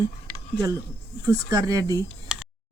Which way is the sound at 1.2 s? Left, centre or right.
Centre.